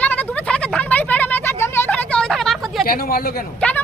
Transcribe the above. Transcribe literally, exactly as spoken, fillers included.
আমাদের দুটো ছেলেকে ধান বাড়ি পেড়ে মেরেছে, আর যেমনি এই ধারে ওই ধারে বার করে দিয়েছে। কেন মারলো কেন? কেন?